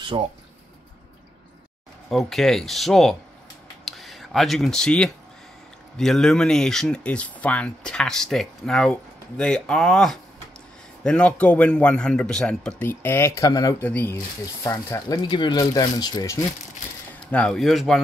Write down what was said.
So, okay, so as you can see, the illumination is fantastic. Now, they're not going 100%, but the air coming out of these is fantastic. Let me give you a little demonstration. Now, here's one.